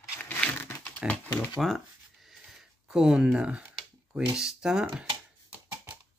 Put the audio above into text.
Eccolo qua, con questa.